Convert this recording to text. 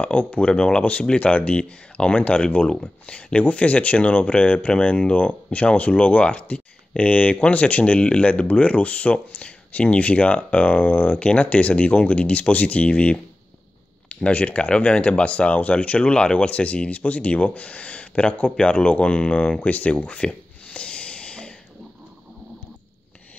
Oppure abbiamo la possibilità di aumentare il volume. Le cuffie si accendono premendo, diciamo, sul logo Arctis, e quando si accende il LED blu e rosso significa che è in attesa di, comunque, di dispositivi da cercare. Ovviamente basta usare il cellulare o qualsiasi dispositivo per accoppiarlo con queste cuffie.